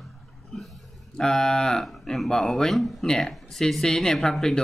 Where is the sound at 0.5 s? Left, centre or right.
Centre.